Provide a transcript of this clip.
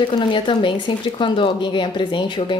Economia também, sempre quando alguém ganha presente ou ganha